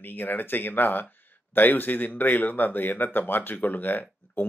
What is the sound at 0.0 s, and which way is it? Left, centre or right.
Speech, left.